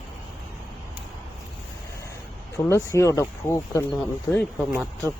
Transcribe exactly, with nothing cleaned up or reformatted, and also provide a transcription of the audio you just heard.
துளசியோட பூக்கள் வந்து இப்போ மற்ற.